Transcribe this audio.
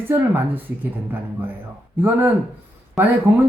질서를 만들 수 있게 된다는 거예요. 이거는 만약에.